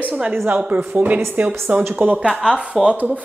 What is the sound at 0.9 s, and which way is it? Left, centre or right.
Speech, right.